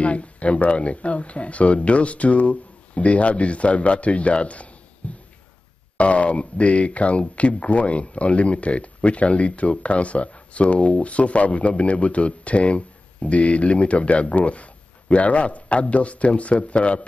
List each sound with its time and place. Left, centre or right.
0.0 s speech: left
5.0 s music: left
5.9 s speech: left